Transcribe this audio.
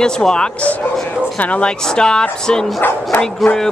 Walks, kind of like stops and regroups.